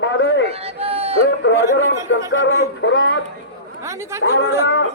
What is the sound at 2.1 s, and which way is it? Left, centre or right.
Speech, left.